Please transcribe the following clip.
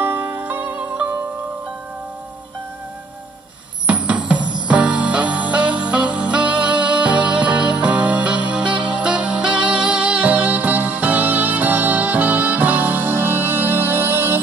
(no speech)